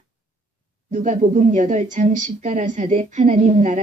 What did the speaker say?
누가복음 8장 10 가라사대 하나님 나라.